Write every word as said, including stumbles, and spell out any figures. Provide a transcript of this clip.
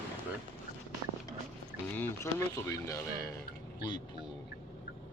그래? 음, 설명서도 있네, 안에. 구입 후.